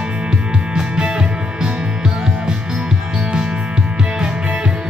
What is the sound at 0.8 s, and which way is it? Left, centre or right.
Music, centre.